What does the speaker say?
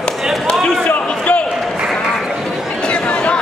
Do something, let's go.